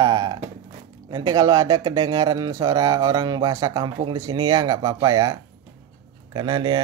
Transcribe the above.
Nanti kalau ada kedengaran suara orang bahasa kampung di sini ya nggak apa-apa ya. Karena dia